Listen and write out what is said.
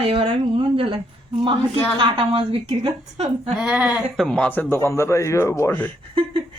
এবার আমি উনুন জ্বালাই। মা কি কাটা মাছ বিক্রি করছো না? হ্যাঁ। মাছের দোকানদাররা এইভাবে বসে।